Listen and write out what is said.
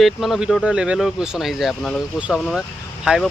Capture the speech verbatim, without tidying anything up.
Eight মানৰ ভিতৰতে লেভেলৰ কুৱেশ্যন আহি যায়। আপোনালোকে কৈছোঁ, আপোনালোকে ফাইভৰ।